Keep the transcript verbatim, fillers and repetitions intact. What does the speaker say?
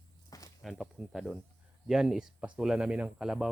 Yan, papunta doon. Diyan is pastulan namin ng kalabaw.